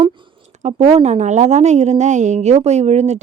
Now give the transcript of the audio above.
அப்போது நான் நல்லா தானே இருந்தேன், எங்கேயோ போய் விழுந்துட்டேன்.